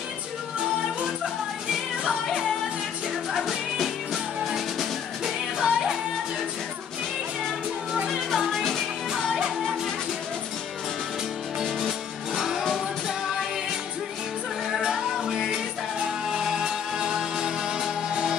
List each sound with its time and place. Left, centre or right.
3.3 s music: centre
9.1 s music: centre
12.4 s music: centre
15.2 s music: centre